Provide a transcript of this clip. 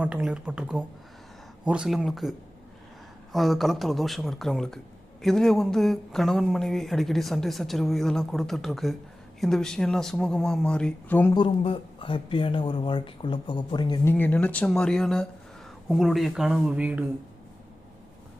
மாற்றங்கள் ஏற்பட்டிருக்கும். ஒரு சிலவங்களுக்கு, அதாவது களத்தில் தோஷம் இருக்கிறவங்களுக்கு இதிலே வந்து கணவன் மனைவி அடிக்கடி சண்டை சச்சரவு இதெல்லாம் கொடுத்துட்ருக்கு. இந்த விஷயம்லாம் சுமூகமாக மாறி ரொம்ப ரொம்ப ஹாப்பியான ஒரு வாழ்க்கைக்குள்ளே போக போகிறீங்க. நீங்கள் நினச்ச மாதிரியான உங்களுடைய கனவு வீடு.